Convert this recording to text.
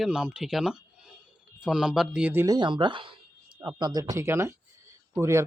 নাম, ঠিকানা, phone number দিয়ে দিলেই আমরা আপনাদের ঠিকানায় কুরিয়ার।